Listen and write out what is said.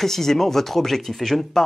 Précisément votre objectif. Et je ne parle